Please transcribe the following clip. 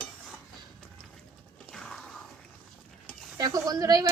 দেখো বন্ধুরা, এবার।